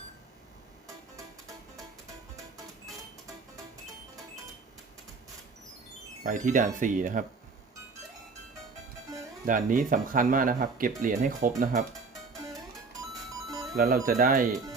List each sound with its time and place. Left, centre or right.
6.2 s speech: right
9.5 s speech: right
13.7 s speech: right